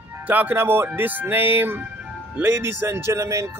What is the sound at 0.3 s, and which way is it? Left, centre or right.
Speech, centre.